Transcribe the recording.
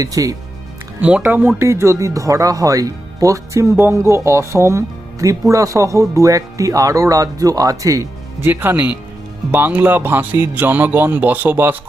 রয়েছে। মোটামুটি যদি ধরা হয়, পশ্চিমবঙ্গ, অসম, ত্রিপুরা সহ দু একটি আরও রাজ্য আছে যেখানে বাংলা ভাষীর জনগণ বসবাস।